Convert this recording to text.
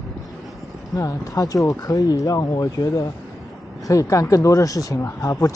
那它就可以让我觉得可以干更多的事情了，而不。